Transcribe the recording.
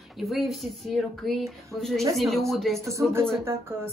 І ви всі ці роки, ви вже різні Чесно, люди. Ви були Стосунки це так.